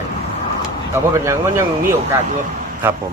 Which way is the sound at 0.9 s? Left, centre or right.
Centre.